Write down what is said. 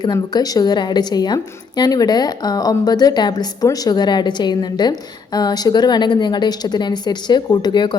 നമുക്ക് sugar add ചെയ്യാം. ഞാനിവിടെ 9 table spoon sugar add ചെയ്യുന്നുണ്ട്. ഷുഗർ വേണമെങ്കിൽ നിങ്ങളുടെ ഇഷ്ടത്തിനനുസരിച്ച് കൂട്ടുകയോ.